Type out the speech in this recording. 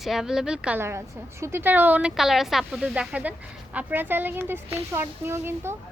Available colour আছে, সুতিটারও অনেক colour আছে, আপনাদের দেখা দেন। আপনারা চাইলে কিন্তু স্ক্রিনশট নিয়েও কিন্তু।